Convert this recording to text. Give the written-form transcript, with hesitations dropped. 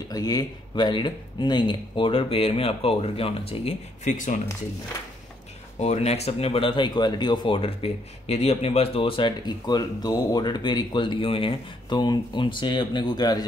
ये वैलिड नहीं है। ऑर्डर पेयर में आपका ऑर्डर क्या होना चाहिए, फिक्स होना चाहिए। और नेक्स्ट अपने पढ़ा था equality of order pair. यदि अपने पास दो सेट इक्वल, दो order pair equal दिए हुए हैं तो उनसे अपने को क्या।